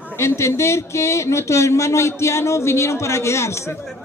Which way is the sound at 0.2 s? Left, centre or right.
Left.